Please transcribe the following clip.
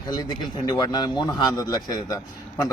खाली देखील थंडी वाढणार आहे म्हणून हा अंदाज लक्षात येतात. पण.